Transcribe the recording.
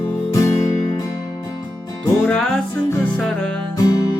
돌아선 그 사람.